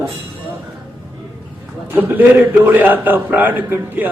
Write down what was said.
थकले रे डोळे आता प्राण कंठी.